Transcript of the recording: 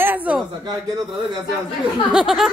Eso. Pero sacás aquí otra vez y hace así.